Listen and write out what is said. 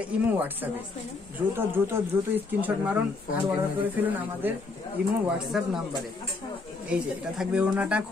Imo হোয়াটসঅ্যাপে। দ্রুত দ্রুত দ্রুত স্ক্রিনশট মারুন আর অর্ডার করে ফেলুন আমাদের ইমো হোয়াটসঅ্যাপ নাম্বারে। এই যে এটা থাকবে ওড়নাটা।